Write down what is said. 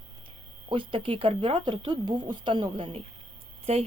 Ось такий карбюратор тут був установлений. Цей